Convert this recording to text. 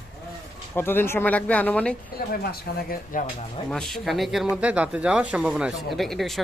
কতদিন সময় লাগবে আনুমানিক? এটা ভাই মাসখানেকে যাবে না ভাই। মাসখানেকের মধ্যে দাঁতে যাওয়ার সম্ভাবনা আছে। এটা।